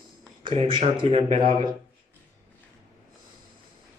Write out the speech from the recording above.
Krem şanti ile beraber.